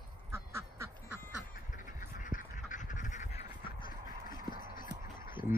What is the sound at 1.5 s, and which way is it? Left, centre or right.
Duck, left.